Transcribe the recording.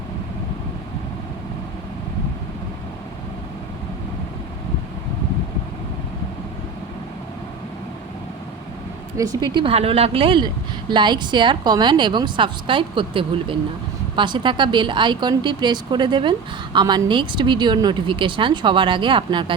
রেসিপিটি ভালো লাগলে like, share, comment এবং সাবস্ক্রাইব করতে ভুলবেন না। পাশে থাকা বেল আইকনটি প্রেস করে দেবেন, আমার নেক্সট ভিডিওর নোটিফিকেশান সবার আগে আপনার কাছে।